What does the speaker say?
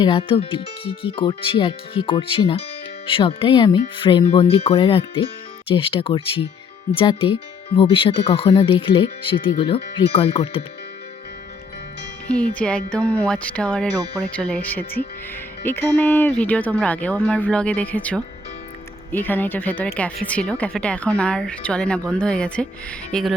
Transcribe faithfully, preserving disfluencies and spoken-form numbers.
রাত অবধি কী কী করছি আর কী কী করছি না, সবটাই আমি ফ্রেমবন্দি করে রাখতে চেষ্টা করছি, যাতে ভবিষ্যতে কখনো দেখলে স্মৃতিগুলো রিকল করতে। এই যে একদম ওয়াচ টাওয়ারের ওপরে চলে এসেছি। এখানে ভিডিও তোমরা আগেও আমার ভ্লগে দেখেছো। এখানে একটা ভেতরে ক্যাফে ছিল, ক্যাফেটা এখন আর চলে না, বন্ধ হয়ে গেছে। এগুলো।